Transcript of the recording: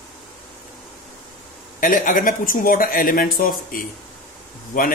अगर मैं पूछूं what are elements of A, 1।